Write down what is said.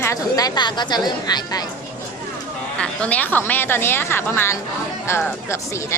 คะถุงใต้ตาก็จะเริ่มหายไป ค่ะ ตรงเนี้ยของแม่ตอนนี้ค่ะ ประมาณ เกือบ4นา